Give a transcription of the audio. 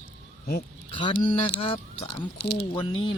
6 คันนะครับ3คู่วันนี้